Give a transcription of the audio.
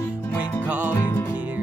We call you here.